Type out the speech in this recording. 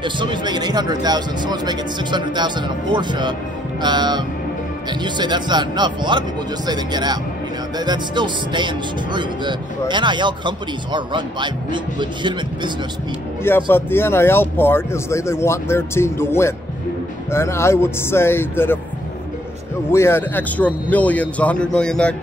If somebody's making $800,000, someone's making $600,000 in a Porsche, and you say that's not enough, a lot of people just say they get out. You know, that still stands true. The NIL companies are run by real legitimate business people. Yeah, but the NIL part is they want their team to win. And I would say that if we had extra millions, 100 million